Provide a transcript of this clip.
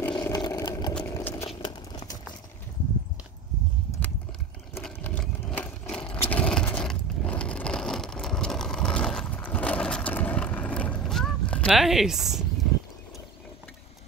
Nice.